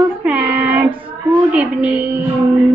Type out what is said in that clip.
Friends, good evening.